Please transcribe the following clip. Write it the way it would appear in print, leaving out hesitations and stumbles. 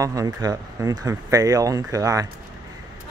很肥哦，很可爱。